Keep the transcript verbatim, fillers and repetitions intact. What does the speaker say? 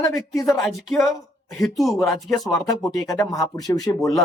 व्यक्ती जर राजकीय हेतू, राजकीय स्वार्थापोटी एखाद्या महापुरुषाविषयी बोलला.